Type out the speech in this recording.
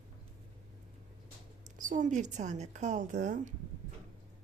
Son bir tane kaldı.